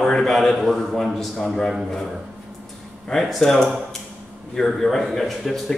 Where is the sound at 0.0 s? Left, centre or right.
Centre.